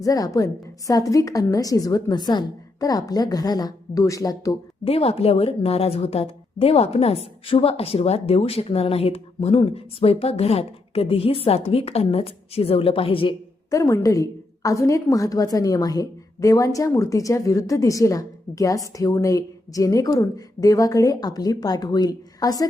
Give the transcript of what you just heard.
जर आपण सात्विक अन्न शिजवत नसाल तर आपल्या घराला दोष लागतो, देव आपल्यावर नाराज होतात, देव आपणास शुभ आशीर्वाद देऊ शकणार नाहीत. म्हणून स्वयंपाकघरात कधीही सात्विक अन्नच शिजवलं पाहिजे. तर मंडळी, अजून एक महत्त्वाचा नियम आहे, देवांच्या मूर्तीच्या विरुद्ध दिशेला गॅस ठेवू नये, जेणेकरून देवाकडे आपली पाठ होईल. असं.